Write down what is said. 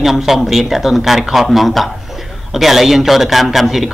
ខ្ញុំសូមរៀនតទៅនឹងការ record ម្ដងតោះ។ OK ឥឡូវយើងចូលទៅកាន់កម្មវិធី។